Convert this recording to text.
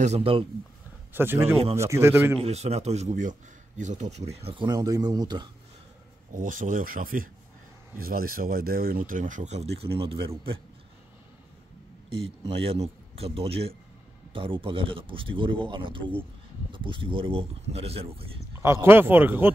Ne znam da li Sad će vidimo, skidaj da vidimo. Ili sam ja to izgubio i za to curi. Ako ne, onda ima unutra. Ovo se ovde ošafi, izvadi se ovaj deo i unutra imaš ovakav diklon, ima dve rupe. I na jednu kad dođe, ta rupa gađa da pusti gorivo, a na drugu da pusti gorivo na rezervu kad je. A koja je fora? Kako?